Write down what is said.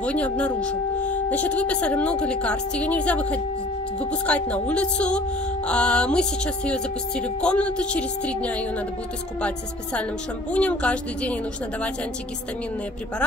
Сегодня обнаружим. Значит, выписали много лекарств, ее нельзя выпускать на улицу. Мы сейчас ее запустили в комнату, через 3 дня ее надо будет искупать со специальным шампунем. Каждый день ей нужно давать антигистаминные препараты.